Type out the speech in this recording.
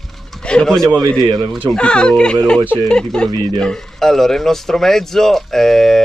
Dopo andiamo a vedere, facciamo un piccolo veloce, un piccolo video. Allora, il nostro mezzo è